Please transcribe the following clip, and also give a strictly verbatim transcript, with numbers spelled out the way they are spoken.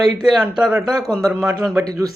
అయితే అంటారట కొందరు మాటలను బట్టి చూస్తే.